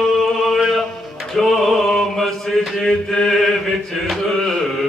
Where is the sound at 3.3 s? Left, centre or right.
Centre.